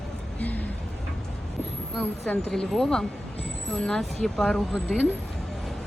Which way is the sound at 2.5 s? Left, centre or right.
Centre.